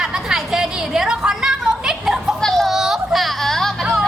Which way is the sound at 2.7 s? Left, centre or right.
Centre.